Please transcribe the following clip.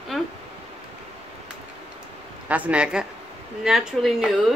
That's naked. Naturally Nude.